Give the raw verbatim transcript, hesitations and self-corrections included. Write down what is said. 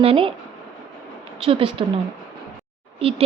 అని చూపిస్తున్నాను. ఈ.